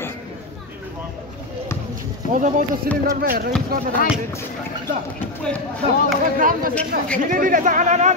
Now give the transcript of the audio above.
पाउँछ पाउँछ, सिलिन्डरमा हेरेर युज गर्नु।